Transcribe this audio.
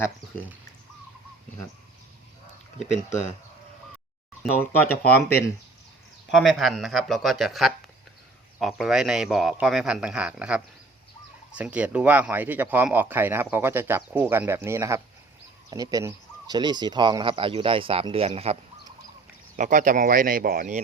ครับก็คือ นี่ครับ จะเป็นตัว เราก็จะพร้อมเป็น พ่อแม่พันธุ์นะครับ เราก็จะคัด ออกไปไว้ในบ่อพ่อแม่พันธุ์ต่างหากนะครับ สังเกตดูว่าหอยที่จะพร้อมออกไข่นะครับ เขาก็จะจับคู่กันแบบนี้นะครับ อันนี้เป็นเชอรี่สีทองนะครับ อายุได้ 3 เดือนนะครับ เราก็จะมาไว้ในบ่อนี้